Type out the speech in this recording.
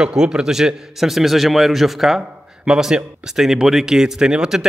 Šoku, protože jsem si myslel, že moje růžovka má vlastně stejný body kit, stejný, to je